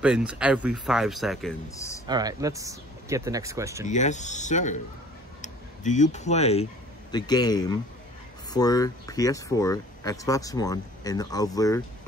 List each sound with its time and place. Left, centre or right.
0.0 s speech: centre
2.0 s speech: centre
3.8 s speech: left